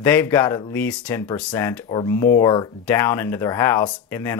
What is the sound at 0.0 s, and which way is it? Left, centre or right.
Speech, centre.